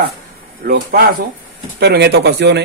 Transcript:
Los pasos, pero en esta ocasión.